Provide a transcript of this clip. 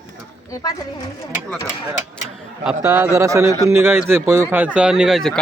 आता जरा इथून निघायचंय, पोहे खायचा निघायचं.